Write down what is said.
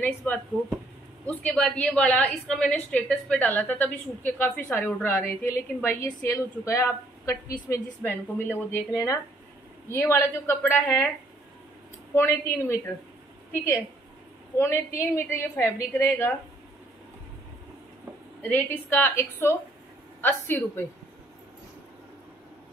इस बात को। उसके बाद ये वाला, इसका मैंने स्टेटस पे डाला था, तभी सूट के काफी सारे ऑर्डर आ रहे थे, लेकिन भाई ये सेल हो चुका है। आप कट पीस में जिस बहन को मिले वो देख लेना। ये वाला जो कपड़ा है 2.75 मीटर, ठीक है, 2.75 मीटर ये फैब्रिक रहेगा। रेट इसका 180 रुपये।